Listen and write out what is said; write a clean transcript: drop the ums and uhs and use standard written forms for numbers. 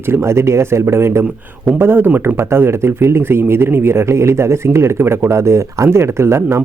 அதிரடியாக செயல்பட வேண்டும். 9வது மற்றும் 10வது இடத்தில் ஃபீல்டிங் செய்யும் எதிரணி வீரர்களை எளிதாக சிங்கிள் எடுக்க விடக்கூடாது. அந்த இடத்தில் தான் நாம்